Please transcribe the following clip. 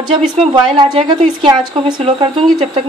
जब इसमें बॉयल आ जाएगा तो इसकी आंच को मैं स्लो कर दूंगी। जब तक।